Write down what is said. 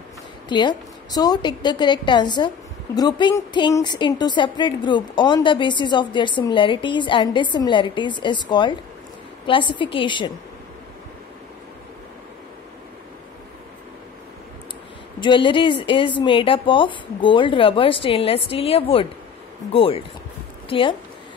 Clear? So tick the correct answer. Grouping things into separate group on the basis of their similarities and dissimilarities is called classification. Jewelry is made up of gold, rubber, stainless steel या wood? Gold. Clear?